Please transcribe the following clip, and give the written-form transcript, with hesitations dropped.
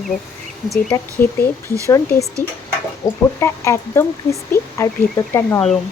যেটা খেতে ভীষণ টেস্টি, ওপরটা একদম ক্রিস্পি আর ভেতরটা নরম।